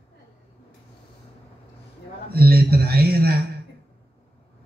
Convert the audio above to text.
Letra era.